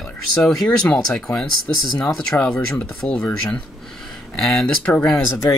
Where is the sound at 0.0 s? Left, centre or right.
Centre.